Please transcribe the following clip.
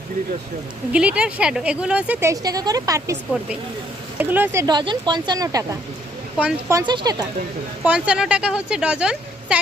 Glitter shadow, এগুলো হচ্ছে 23 টাকা করে পার পিস পড়বে। এগুলো হচ্ছে ডজন 55 টাকা, 50 টাকা, 55 টাকা হচ্ছে ডজন।